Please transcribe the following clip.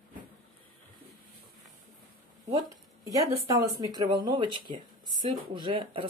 Вот я достала с микроволновочки, сыр уже